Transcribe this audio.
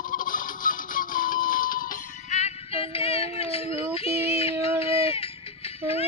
সুখী হবে।